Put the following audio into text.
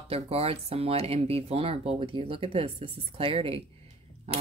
Their guard somewhat and be vulnerable with you. Look at this. This is clarity. All